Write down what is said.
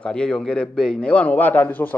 Lyeyongera ebbeeyi, naye wano oba atandise.